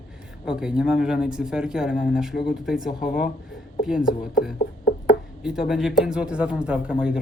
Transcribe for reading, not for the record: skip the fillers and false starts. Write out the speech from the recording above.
Ok, nie mamy żadnej cyferki, ale mamy nasz logo tutaj Cochowo. 5 zł. I to będzie 5 zł za tą zdrapkę, moi drodzy.